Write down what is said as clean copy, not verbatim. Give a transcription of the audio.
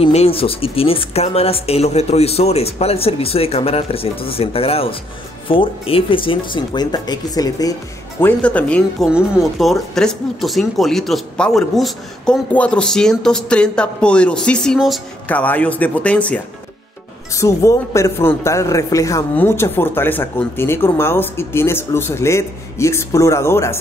Inmensos y tienes cámaras en los retrovisores para el servicio de cámara 360 grados. Ford F-150 XLT cuenta también con un motor 3.5 litros PowerBoost con 430 poderosísimos caballos de potencia. Su bumper frontal refleja mucha fortaleza, contiene cromados y tienes luces LED y exploradoras.